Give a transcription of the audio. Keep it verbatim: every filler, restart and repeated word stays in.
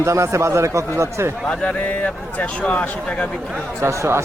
জানা আছে বাজারে কত যাচ্ছে? বাজারে আপনি চারশো আশি টাকা বিক্রি হচ্ছে। চারশো।